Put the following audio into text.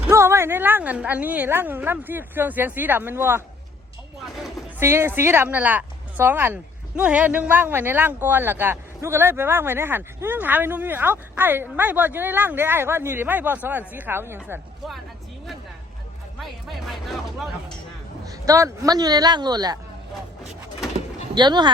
หนูเอาไว้ในร่างอันนี้ร่างลำที่เครื่องเสียงสีดำมันบ่ สีดำนั่นล่ะสองอันหนูเห็นอันหนึงว่างไว้ในร่างก่อนแล้วก็หนูก็เลยไปว่างไว้ในหันหนูยังถามไอ้หนุ่มอยู่เอ้าไอ้ไม่บออยู่ในร่างเด้ไอ้ว่านี่ดิไม่บอสองอันสีขาวอหย่างสั่น ว่าอันสีเงินน่ะอันไม่แต่ของเราเองนะ ตอนมันอยู่ในร่างโลดแหละ เดี๋ยวหนูหา